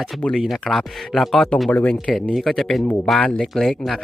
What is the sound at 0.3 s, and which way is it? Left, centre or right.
Speech, centre.